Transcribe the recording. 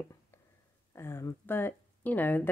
But, you know,